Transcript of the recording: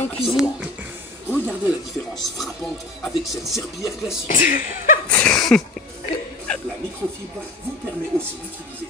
En cuisine. Regardez la différence frappante avec cette serpillière classique. La microfibre vous permet aussi d'utiliser.